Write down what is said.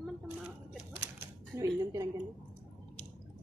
Yung inyong tinagyan.